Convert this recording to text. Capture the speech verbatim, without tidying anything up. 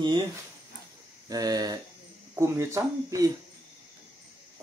Hi eh kum hi champi.